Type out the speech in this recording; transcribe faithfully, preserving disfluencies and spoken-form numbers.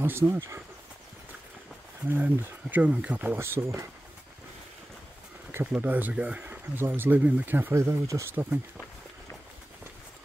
Last night, and a German couple I saw a couple of days ago. As I was leaving the cafe, they were just stopping.